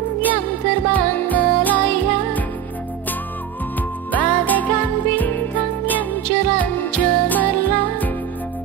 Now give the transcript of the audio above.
Yang terbang melayang, bagaikan bintang yang cerah cemerlang.